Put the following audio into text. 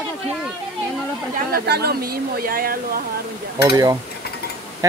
Ya no está lo mismo, ya lo bajaron ya. Obvio.